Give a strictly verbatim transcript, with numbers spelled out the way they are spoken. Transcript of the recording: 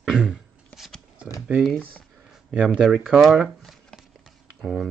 Zwei Base. Wir haben Derek Carr und